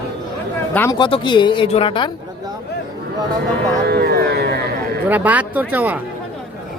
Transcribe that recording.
দাম কত কি এই জোড়াটার? জোড়া 72 চাওয়া।